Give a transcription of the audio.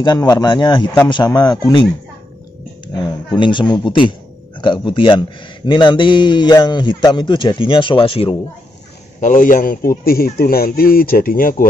Kan warnanya hitam sama kuning. Nah, kuning semu putih, agak keputihan. Ini nanti yang hitam itu jadinya Sawashiro. Kalau yang putih itu nanti jadinya.